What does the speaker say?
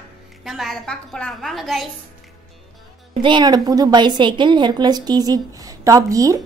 நம்ம அதை பார்க்க போகலாம் வாங்க கைஸ். இது என்னோட புது bicycle Hercules TC top gear.